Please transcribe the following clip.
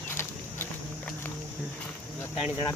જો ત્રણ જણા.